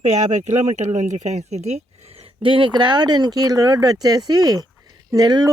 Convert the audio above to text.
50 కిలోమీటర్లు ఉంది ఫ్రెండ్స్ ఇది. దీనికి రావడానికి రోడ్డు వచ్చేసి నెల్లూరు.